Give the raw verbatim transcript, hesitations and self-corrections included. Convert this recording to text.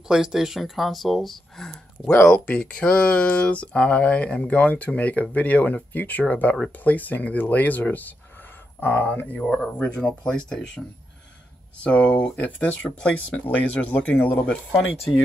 PlayStation consoles? Well, because I am going to make a video in the future about replacing the lasers on your original PlayStation. So if this replacement laser is looking a little bit funny to you,